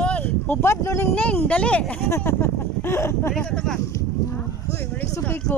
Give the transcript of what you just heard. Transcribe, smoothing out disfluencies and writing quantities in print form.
Hubad luningning, dali. Sugay ko.